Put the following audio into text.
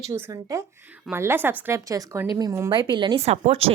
చూసుంటే మళ్ళీ సబ్స్క్రైబ్ చేసుకోండి. మీ ముంబై పిల్లని సపోర్ట్ చేయండి.